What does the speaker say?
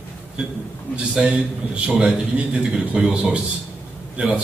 実際に将来的に出てくる雇用創出では。